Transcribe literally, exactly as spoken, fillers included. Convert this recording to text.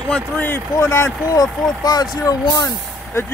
one three, four nine four, four five zero one. If you